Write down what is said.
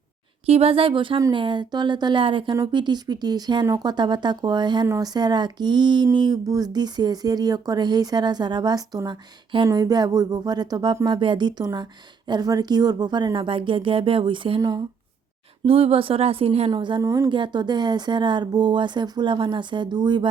কিবা যাইব সামনে তলে তলে আর এখানো পিটিস পিটিস হেন কথা বার্তা কয়, হেন সেরা কি নি বুঝ দিছে সেরিয় করে, হেই সেরা সারা বাঁচতো না, হেন ওই বেয়া বইব। পরে তো বাপ মা বেয়া দিত না, এরপরে কি করবো পারে না, ভাগ্যা গিয়া বেয়া বইছে। হেন 2 বছর আসিন হেন জানুন, গিয়া তো দেহে সেরার বউ আছে, ফুলাফান আছে, দুই।